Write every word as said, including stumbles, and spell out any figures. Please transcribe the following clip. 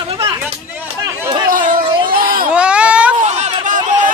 Wow!